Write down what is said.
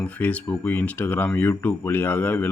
Facebook, Instagram, YouTube வழியாக.